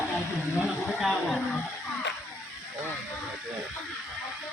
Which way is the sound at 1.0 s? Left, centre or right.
Centre.